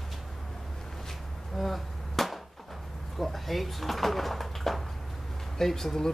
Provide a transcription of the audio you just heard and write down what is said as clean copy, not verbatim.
Got heaps of the little.